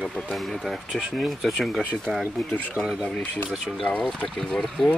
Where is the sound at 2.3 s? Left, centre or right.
Left.